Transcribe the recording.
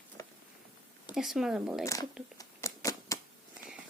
Я сама забула, які тут.